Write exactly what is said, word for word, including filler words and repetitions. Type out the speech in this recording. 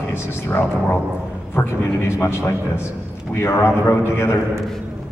Cases throughout the world for communities much like this. We are on the road together.